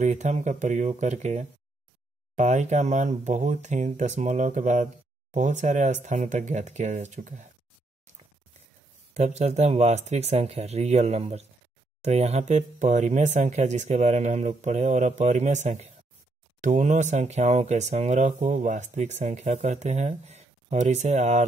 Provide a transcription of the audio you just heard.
Algorithm का प्रयोग करके पाई का मान बहुत ही दशमलव के बाद बहुत सारे स्थानों तक ज्ञात किया जा चुका है। तब चलते हैं वास्तविक संख्या, रियल नंबर। तो यहाँ पे परिमेय संख्या जिसके बारे में हम लोग पढ़े और अपरिमेय संख्या, दोनों संख्याओं के संग्रह को वास्तविक संख्या कहते हैं और इसे आर।